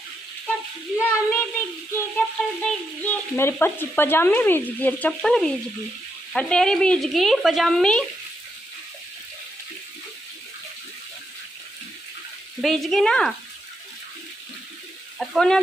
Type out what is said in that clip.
पजामी भीज गई, चप्पल भीज गई और तेरी भीज गई पजामी भीज गई ना? कोने।